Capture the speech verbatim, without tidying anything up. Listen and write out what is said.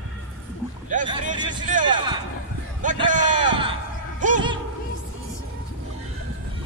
Для встречи слева! Нога!